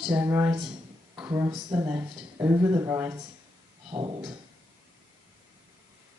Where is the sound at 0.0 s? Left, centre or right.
Centre.